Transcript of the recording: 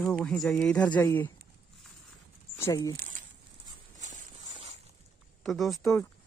हो वहीं जाइए, इधर जाइए, जाइए। तो दोस्तों।